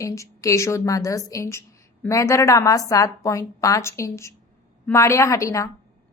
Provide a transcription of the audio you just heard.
Inch, કેશોદમાં 10 inch, મેંદરડામાં 7.5 inch, Maliya Hatina.